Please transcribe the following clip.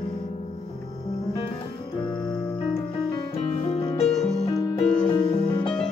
(no speech)